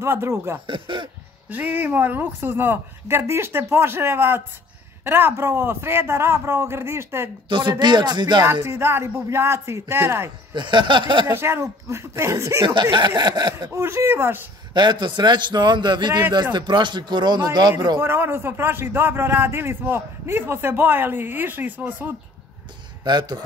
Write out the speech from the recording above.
Dva druga. Živimo luksuzno, Grdište, Požarevac, Rabrovo, sreda Rabrovo, Grdište, To su pijačni dani. Pijačni dani, bubnjaci, teraj. Digneš jednu penziju i uživaš. Eto, srećno onda, vidim da ste prošli koronu dobro. Koronu smo prošli dobro, radili smo, nismo se bojali, išli smo svud. Eto.